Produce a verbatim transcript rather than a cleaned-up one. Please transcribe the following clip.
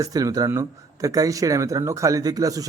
असतील मित्रांनो, तर काही शेळ्या मित्रांनो खाली देखील असू.